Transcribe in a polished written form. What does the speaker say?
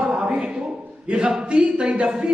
على ريحته، يغطيه تيدفيه.